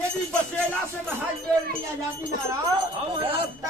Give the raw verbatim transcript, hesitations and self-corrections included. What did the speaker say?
यदि बसेला से महाज बेरनी आजादी ना रहा।